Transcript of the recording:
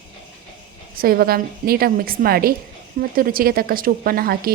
So ಇವಾಗ ನೀಟಾಗಿ mix ಮಾಡಿ ಮತ್ತು ರುಚಿಗೆ ತಕ್ಕಷ್ಟು ಉಪ್ಪನ್ನು ಹಾಕಿ.